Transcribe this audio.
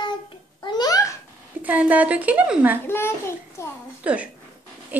O ne? Bir tane daha dökelim mi? Ben dökeceğim. Dur.